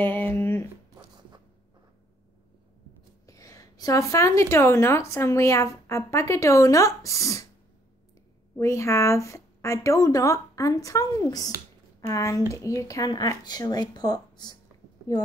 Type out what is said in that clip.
So I found the donuts, and we have a bag of donuts. We have a donut and tongs, and you can actually put your